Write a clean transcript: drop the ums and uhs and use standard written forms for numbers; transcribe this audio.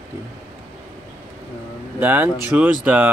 Then choose the